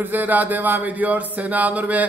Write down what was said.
Zehra devam ediyor. Sena Nur ve